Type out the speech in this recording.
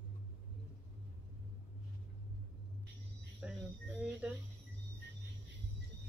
Final word.